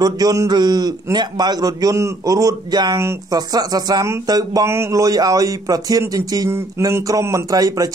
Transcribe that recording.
រថយន្តឬអ្នកបើករថយន្តរួតយ៉ាងសស្រាក់សស្រាំទៅបង់លុយឲ្យប្រធានជញ្ជីងនិងក្រុមមន្ត្រីប្រ